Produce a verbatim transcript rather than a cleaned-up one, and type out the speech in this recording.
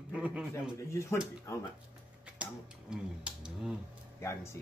That what they just want to be. I'm, I'm, Mm-hmm. Y'all can see.